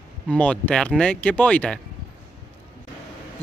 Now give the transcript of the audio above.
Moderne Gebäude.